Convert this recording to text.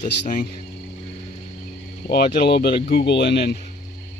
This thing. Well, I did a little bit of Googling and